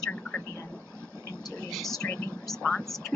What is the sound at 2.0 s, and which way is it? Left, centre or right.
Speech, centre.